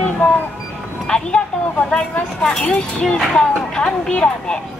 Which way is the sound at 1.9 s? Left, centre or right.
Centre.